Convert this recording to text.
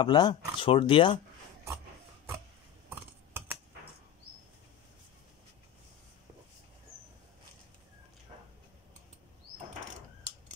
अपना छोड़ दिया।